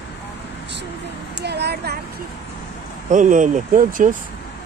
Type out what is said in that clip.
İşimize yarar belki. Allah Allah. Ne yapacağız?